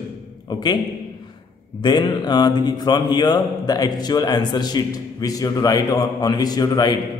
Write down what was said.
Okay, then from here the actual answer sheet which you have to write on which you have to write.